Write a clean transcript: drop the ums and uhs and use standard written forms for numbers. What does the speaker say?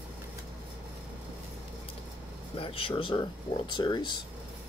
Max Scherzer, World Series.